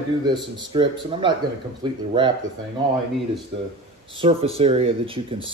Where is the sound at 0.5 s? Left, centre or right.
Centre.